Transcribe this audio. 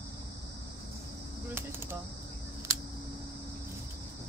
물을 수 있을까?